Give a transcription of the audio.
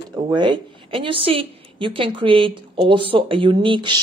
Away. And you see, you can create also a unique